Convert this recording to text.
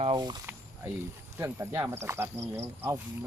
เอาไอ้เครื่องตัดหญ้ามาตัดตัดมันเดี๋ยวเอา